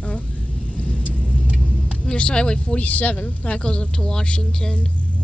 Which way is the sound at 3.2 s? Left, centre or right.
Left.